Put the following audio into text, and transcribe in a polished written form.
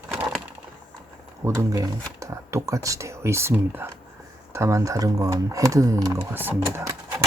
모든 게 다 똑같이 되어 있습니다. 다만 다른 건 헤드인 것 같습니다.